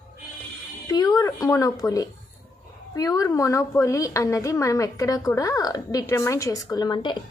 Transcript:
Pure monopoly. Pure monopoly అన్నది మనం ఎక్కడ కూడా డిటర్మైన్ చేసుకోలేం, అంటే.